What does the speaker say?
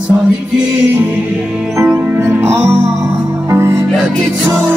So di chi? Oh, io ti giuro.